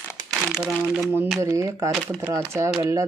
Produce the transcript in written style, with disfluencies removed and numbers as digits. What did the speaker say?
அப்புறம் வந்து முந்திரி, கருப்பு திராட்சை, வெள்ளை.